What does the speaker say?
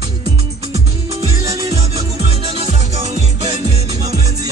Vile ninavyokupenda nataka unipende, ni mapenzi.